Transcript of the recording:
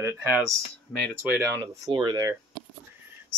It has made its way down to the floor there.